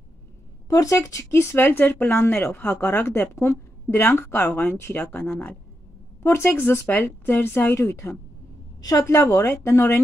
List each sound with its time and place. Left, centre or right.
0.7 s speech: left
7.7 s a woman's voice: left